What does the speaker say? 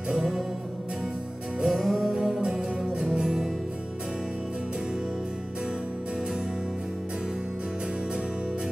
Oh, oh.